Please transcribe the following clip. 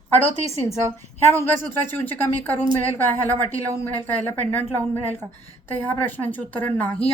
38 inch. ह्या मंगळसूत्राची उंची कमी करून मिळेल का? ह्याला वाटी लावून मिळेल का? ह्याला पेंडंट लावून मिळेल का? तर ह्या प्रश्नांची उत्तरं नाही.